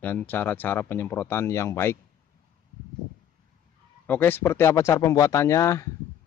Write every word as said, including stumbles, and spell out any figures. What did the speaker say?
dan cara-cara penyemprotan yang baik. Oke, seperti apa cara pembuatannya?